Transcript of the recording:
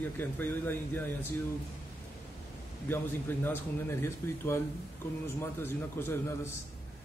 Que han traído de la India y han sido, digamos, impregnadas con una energía espiritual, con unos mantras y una cosa de una de las.